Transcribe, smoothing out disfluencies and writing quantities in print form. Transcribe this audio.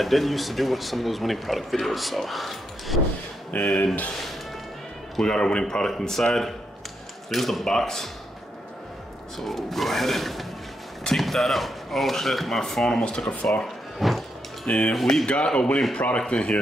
I did used to do some of those winning product videos, so. And we got our winning product inside. There's the box. So go ahead and take that out. Oh shit, my phone almost took a fall. And we got a winning product in here.